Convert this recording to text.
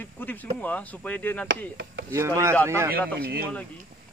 Kutip semua supaya dia nanti sekali Iya, memang aslinya. datang datang semua lagi.